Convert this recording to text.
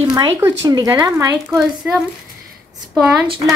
ఈ మైక్ వచ్చింది కదా, మైక్ కోసం స్పాంజ్.